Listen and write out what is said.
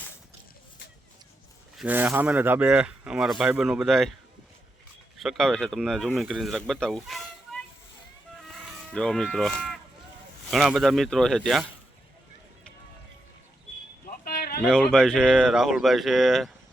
ને સામેના ધાબે અમારા ભાઈબંધો બધાય સકાવે છે. તમને ઝૂમિંગ કરીને જરાક બતાવું. જો મિત્રો, ઘણા બધા મિત્રો છે ત્યાં. મેહુલભાઈ છે, રાહુલભાઈ છે.